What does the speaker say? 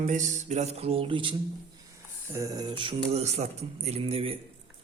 Bez biraz kuru olduğu için şunda da ıslattım. Elimde bir